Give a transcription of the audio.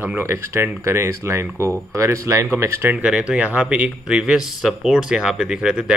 हम लोग एक्सटेंड करें इस लाइन को, अगर इस लाइन को हम एक्सटेंड करें तो यहाँ पे एक प्रीवियस सपोर्ट्स यहाँ पे दिख रहे थे।